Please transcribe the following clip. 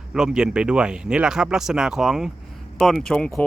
ร่มเย็นไปด้วย นี่แหละครับลักษณะของต้นชงโค